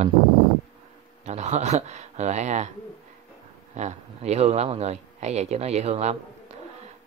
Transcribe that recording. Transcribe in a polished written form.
Đó, đó. Mọi người thấy ha, dễ thương lắm mọi người, thấy vậy chứ nó dễ thương lắm.